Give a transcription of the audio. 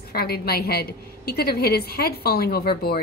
Crowded my head. He could have hit his head falling overboard.